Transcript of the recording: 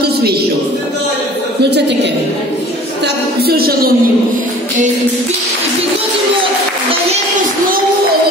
Хтось вийшов. Ну це таке. Так, все, шановні. Підводимо, даємо слово.